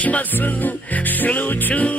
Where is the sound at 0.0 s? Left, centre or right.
Left.